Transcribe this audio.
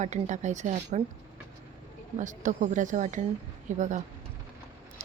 वाटण टाकायचं आहे आपण, मस्त खोबऱ्याचं वाटण. हे बघा.